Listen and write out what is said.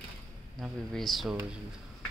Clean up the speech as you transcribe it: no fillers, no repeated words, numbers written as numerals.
Now we will show you.